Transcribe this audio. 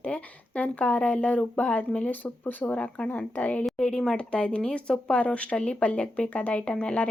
ನಾನು ಖಾರ ಎಲ್ಲ ರುಬ್ಬ ಆದಮೇಲೆ ಸೊಪ್ಪು ಸೋರು ಹಾಕೋಣ ಅಂತ ಹೇಳಿ ರೆಡಿ ಮಾಡ್ತಾಯಿದ್ದೀನಿ. ಸೊಪ್ಪು ಆರೋಷ್ಟರಲ್ಲಿ ಪಲ್ಯಕ್ಕೆ ಬೇಕಾದ ಐಟಮ್ನೆಲ್ಲ.